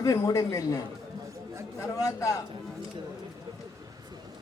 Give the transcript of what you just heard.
మూడే మేలినారు. తర్వాత.